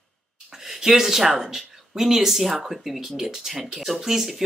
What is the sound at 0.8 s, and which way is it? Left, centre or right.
Speech, centre.